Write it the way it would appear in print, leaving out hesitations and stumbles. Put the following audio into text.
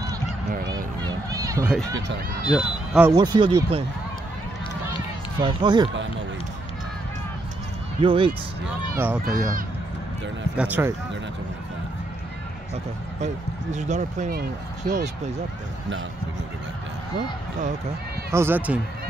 All right, I'll let you go. All right. Good talking. Yeah. What field do you play? 5. Oh, here. But I'm 08. You're 8. Yeah. Oh, okay, yeah. They're not. That's right. They're not till 1 o'clock. Okay. But is your daughter playing on? She always plays up there. No, we moved her back down. No? Oh, okay. How's that team?